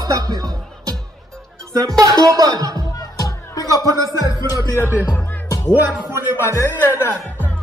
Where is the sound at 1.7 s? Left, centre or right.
Right.